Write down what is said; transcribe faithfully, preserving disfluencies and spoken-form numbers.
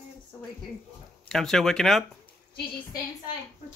Still waking. I'm still waking up? Gigi, stay inside.